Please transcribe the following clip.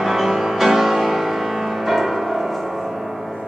(no speech)